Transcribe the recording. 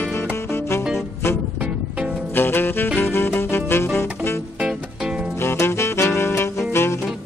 (no speech)